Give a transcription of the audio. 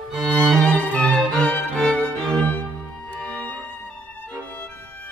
(no speech)